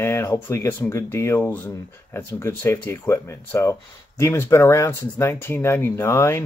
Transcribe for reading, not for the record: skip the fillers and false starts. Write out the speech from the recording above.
And hopefully get some good deals and some good safety equipment. So Demon's been around since 1999.